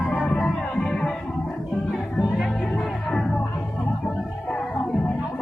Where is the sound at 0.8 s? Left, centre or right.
Centre.